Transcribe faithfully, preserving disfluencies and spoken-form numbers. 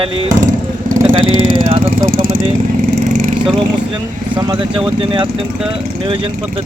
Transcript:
खाली खाली आझाद चौकामध्ये सर्व मुस्लिम समाजाच्या वतीने अत्यंत नियोजन पद्धत.